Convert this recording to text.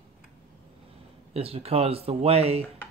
is because the way